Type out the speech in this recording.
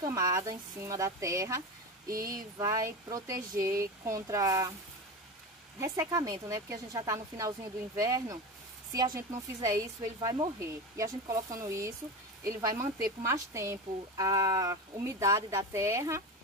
Camada em cima da terra e vai proteger contra ressecamento, né? Porque a gente já tá no finalzinho do inverno. Se a gente não fizer isso, ele vai morrer. E a gente colocando isso, ele vai manter por mais tempo a umidade da terra.